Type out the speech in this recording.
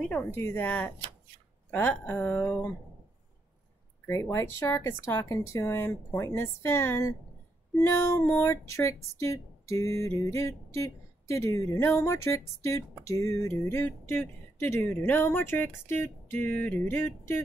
We don't do that. Uh-oh. Great white shark is talking to him, pointing his fin. No more tricks, do, do, do, do, do, do, do, do. No more tricks, do, do, do, do, do, do, do, do. No more tricks, do, do, do, do, do.